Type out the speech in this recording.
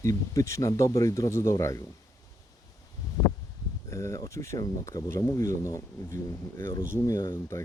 I być na dobrej drodze do raju. Oczywiście Matka Boża mówi, że no, rozumie, tak.